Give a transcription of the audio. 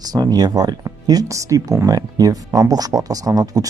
եւ այլն։ Իրենց ստիպում են եւ ամբողջ պատասխանատվությունը։